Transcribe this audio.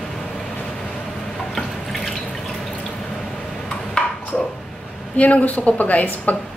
So, yan ang gusto ko pa guys. Pag